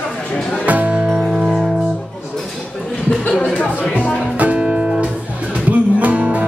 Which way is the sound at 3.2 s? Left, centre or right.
Left.